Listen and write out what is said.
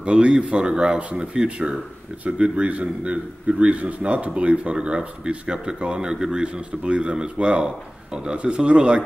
Believe photographs in the future. It's a good reason, there's good reasons not to believe photographs, to be skeptical, and there are good reasons to believe them as well. It's a little like